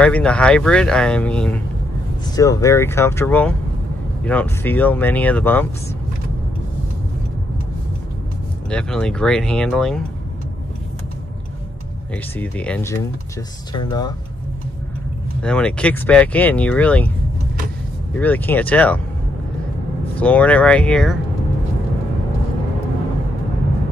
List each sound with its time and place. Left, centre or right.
0.0 s speech: centre
8.6 s speech: centre
12.4 s speech: centre
15.4 s speech: centre
18.1 s speech: centre
20.2 s speech: centre